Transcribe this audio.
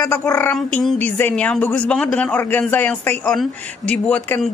Aku ramping desainnya, bagus banget dengan organza yang stay on, dibuatkan.